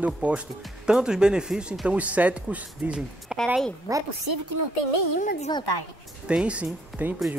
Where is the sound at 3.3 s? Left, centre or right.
Centre.